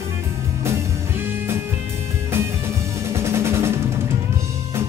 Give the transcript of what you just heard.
(no speech)